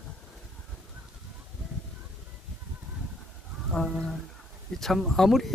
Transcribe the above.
참 아무리.